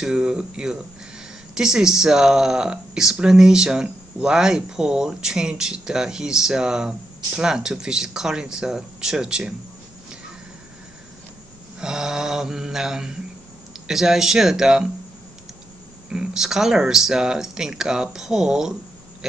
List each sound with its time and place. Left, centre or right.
0.0 s speech: centre
11.8 s speech: centre
16.1 s speech: centre